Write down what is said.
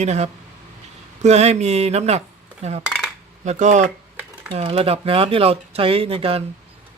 นะครับ เพื่อให้มีน้ำหนักนะครับ แล้วก็ ระดับน้ำที่เราใช้ในการ